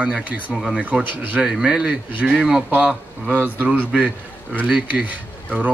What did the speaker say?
Ki smo ga nekoč že imeli, živimo pa v združbi velikih.